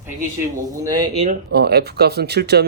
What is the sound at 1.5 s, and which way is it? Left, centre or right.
Speech, right.